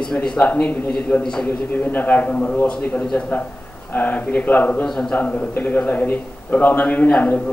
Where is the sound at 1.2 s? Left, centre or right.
Centre.